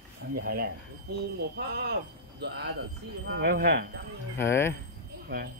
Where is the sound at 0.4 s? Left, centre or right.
Right.